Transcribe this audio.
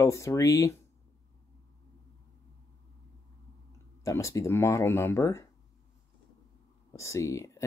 L3. That must be the model number. Let's see.